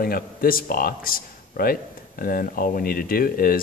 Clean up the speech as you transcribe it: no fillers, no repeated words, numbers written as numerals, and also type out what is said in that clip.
Bring up this box, right? And then all we need to do is